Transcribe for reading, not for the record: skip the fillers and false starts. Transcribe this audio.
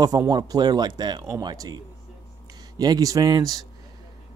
If I want a player like that on my team. Yankees fans,